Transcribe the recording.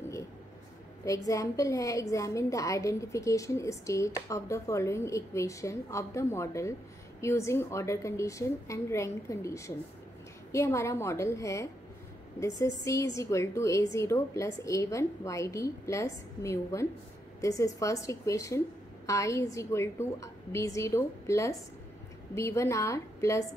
तो example है, examine the identification stage of the following equation of the model using order condition and rank condition. ये हमारा model है। This is C is equal to A0 plus A1 YD plus mu 1. This is first equation. I is equal to B0 plus B1R plus.